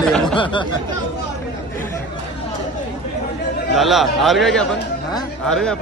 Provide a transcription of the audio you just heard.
लाला हार गए क्या अपन? हाँ? हार गए।